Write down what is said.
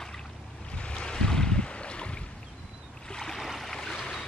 (no speech)